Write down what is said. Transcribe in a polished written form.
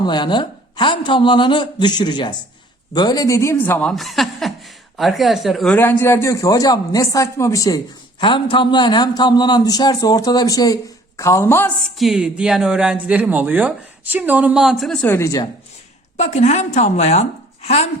Tamlayanı hem tamlananı düşüreceğiz. Böyle dediğim zaman arkadaşlar öğrenciler diyor ki hocam ne saçma bir şey. Hem tamlayan hem tamlanan düşerse ortada bir şey kalmaz ki diyen öğrencilerim oluyor. Şimdi onun mantığını söyleyeceğim. Bakın hem tamlayan hem